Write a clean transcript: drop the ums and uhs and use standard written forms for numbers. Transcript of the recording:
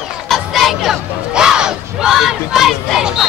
Go! 1, 5, 6.